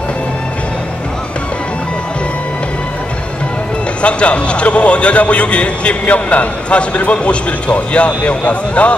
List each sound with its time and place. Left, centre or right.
4.0 s a man's voice: left